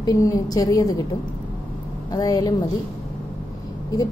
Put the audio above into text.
പിന്നെ ചെറിയത് കിട്ടും, അതായാലും മതി. ഇത്.